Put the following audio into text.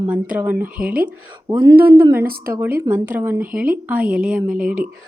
ಮಂತ್ರವನ್ನು ಹೇಳಿ ಒಂದೊಂದು ಮೆಣಸು ತಗೊಳ್ಳಿ, ಮಂತ್ರವನ್ನು ಹೇಳಿ ಆ ಎಲೆಯ ಮೇಲೆ ಇಡಿ.